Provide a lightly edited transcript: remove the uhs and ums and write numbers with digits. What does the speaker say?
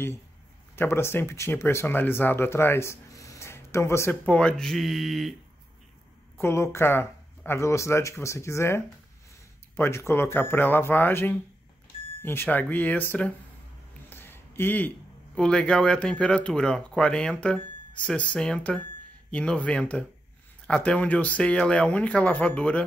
Que a Brastemp tinha personalizado atrás. Então você pode colocar a velocidade que você quiser, pode colocar pré-lavagem, enxágue extra, e o legal é a temperatura, ó, 40, 60 e 90. Até onde eu sei, ela é a única lavadora